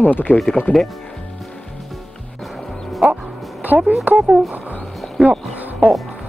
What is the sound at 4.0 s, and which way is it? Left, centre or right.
Speech, right.